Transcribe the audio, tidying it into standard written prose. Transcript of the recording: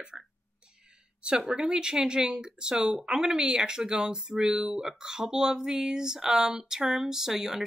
Different. So we're going to be changing, so I'm going to be actually going through a couple of these terms so you understand.